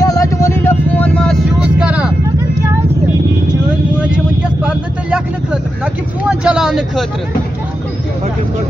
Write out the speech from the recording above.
لٹہِ ووٚنُے مےٚ فون مہ آس یوٗز کران۔ مگر کیٛازِ؟ چٲنۍ مٲج چھِ وٕنکیٚس پرنہٕ تہٕ لیکھنہٕ خٲطرٕ، نہ کہِ فون چلاونہٕ خٲطرٕ۔ مگر مےٚ کیٛاہ کوٚر؟